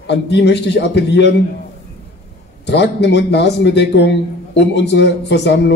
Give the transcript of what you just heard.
An die möchte ich appellieren, tragt eine Mund-Nasen-Bedeckung, um unsere Versammlung.